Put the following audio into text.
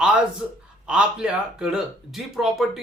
आज आपल्याकडं जी प्रॉपर्टी.